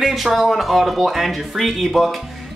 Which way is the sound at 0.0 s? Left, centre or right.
Centre.